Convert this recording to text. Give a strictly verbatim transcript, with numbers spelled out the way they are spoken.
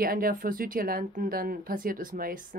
An der Forsythia landen, dann passiert es meistens.